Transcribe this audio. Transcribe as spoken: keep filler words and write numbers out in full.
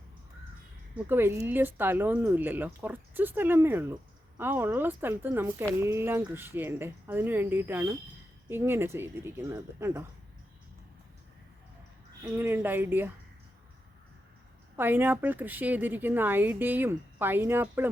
നമുക്ക് വലിയ സ്ഥലമൊന്നുമില്ലല്ലോ, കുറച്ച് സ്ഥലമേ ഉള്ളൂ. ആ ഉള്ള സ്ഥലത്ത് നമുക്കെല്ലാം കൃഷി ചെയ്യണ്ടേ? അതിന് വേണ്ടിയിട്ടാണ് ഇങ്ങനെ ചെയ്തിരിക്കുന്നത്. കണ്ടോ, എങ്ങനെയുണ്ട് ഐഡിയ? പൈനാപ്പിൾ കൃഷി ചെയ്തിരിക്കുന്ന ഐഡിയയും പൈനാപ്പിൾ.